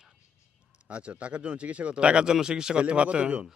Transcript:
আচ্ছা, টাকার জন্য চিকিৎসা করতে টাকার জন্য চিকিৎসা করতে পারতে।